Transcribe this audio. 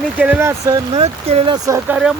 न केलेल्या सहकार्य.